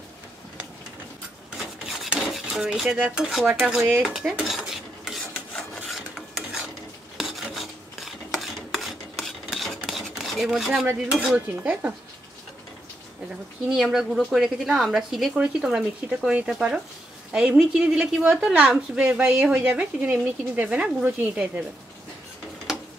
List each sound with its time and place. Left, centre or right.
1.6 s filing: centre
2.6 s a woman's voice: centre
4.0 s cutlery: centre
5.9 s filing: centre
11.3 s stir: centre
13.7 s a woman's voice: centre
22.7 s tick-tock: centre